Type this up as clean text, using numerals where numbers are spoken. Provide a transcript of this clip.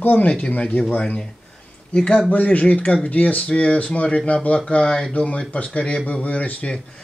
Комнате на диване и как бы лежит, как в детстве, смотрит на облака и думает, поскорее бы вырасти.